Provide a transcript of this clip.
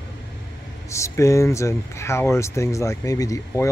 Spins and powers things like maybe the oil.